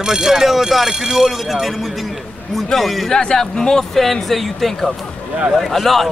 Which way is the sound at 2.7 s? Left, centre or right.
Centre.